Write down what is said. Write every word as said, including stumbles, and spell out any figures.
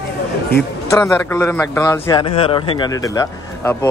ഇത്രയും തിരക്കുള്ളൊരു മക്ഡൊണാൾഡ്സ് ഞാൻ വേറെ എവിടെയും കണ്ടിട്ടില്ല. അപ്പോൾ.